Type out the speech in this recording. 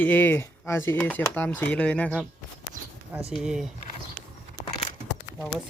RCA เสียบตามสีเลยนะครับ RCA เราก็